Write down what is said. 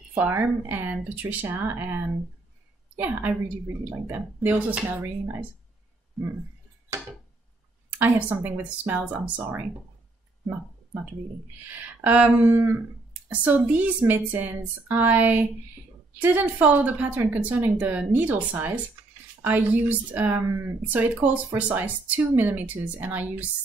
Farm and Patricia, and yeah, I really, really like them. They also smell really nice. I have something with smells, I'm sorry. Not really. So these mittens, I didn't follow the pattern concerning the needle size. I used, so it calls for size 2 millimeters, and I used